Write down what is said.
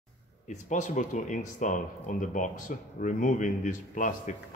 It's possible to install on the box, removing this plastic